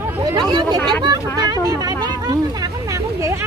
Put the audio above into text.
Nó yêu chị thấy bớt người ta.